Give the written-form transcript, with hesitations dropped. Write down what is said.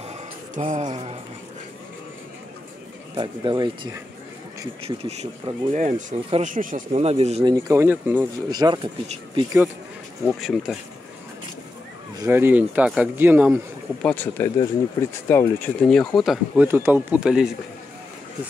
Так, давайте чуть-чуть еще прогуляемся. Ну, хорошо, сейчас на набережной никого нет, но жарко, пекет, в общем-то, жарень. Так, а где нам купаться-то, я даже не представлю. Что-то неохота в эту толпу-то лезть.